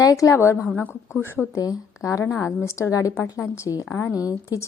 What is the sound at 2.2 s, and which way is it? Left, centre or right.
Speech, left.